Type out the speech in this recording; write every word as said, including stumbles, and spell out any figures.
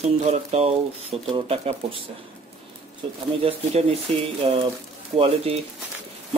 বসুন্ধরাটাও সতেরো টাকা পড়ছে। তো আমি জাস্ট দুইটা নিছি, কোয়ালিটি।